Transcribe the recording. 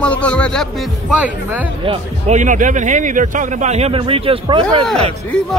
Motherfucker right, that bitch fighting, man. Yeah. Well, you know, Devin Haney, they're talking about him and Regis Prograis next.